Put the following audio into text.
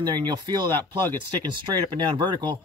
In there and you'll feel that plug, it's sticking straight up and down vertical.